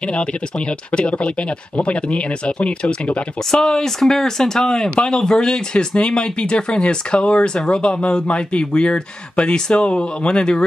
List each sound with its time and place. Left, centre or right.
0.1 s speech: left
3.5 s speech: centre